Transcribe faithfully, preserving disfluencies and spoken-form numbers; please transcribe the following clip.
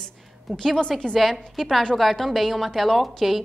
o que você quiser, e para jogar também é uma tela ok.